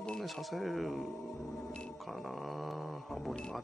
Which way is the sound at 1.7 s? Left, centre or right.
Left.